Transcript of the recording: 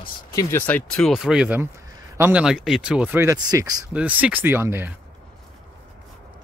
Kim just ate 2 or 3 of them. I'm going to eat 2 or 3. That's 6. There's 60 on there.